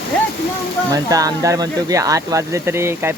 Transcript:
म्हणता आमदार म्हणतो की 8 वाजले तरी काय.